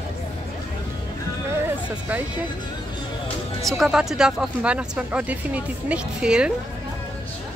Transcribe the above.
Ist das gleiche. Zuckerwatte darf auf dem Weihnachtsmarkt auch definitiv nicht fehlen.